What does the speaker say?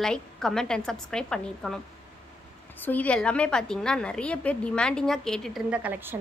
Like, comment and subscribe பண்ணியிருக்கணும். So இது எல்லாமே பார்த்தீங்கன்னா நிறைய பேர் டிமாண்டிங்காக கேட்டுட்டு இருந்த கலெக்ஷன்.